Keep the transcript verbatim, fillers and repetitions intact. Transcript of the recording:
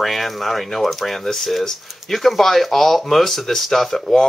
Brand, I don't even know what brand this is. You can buy all most of this stuff at Walmart.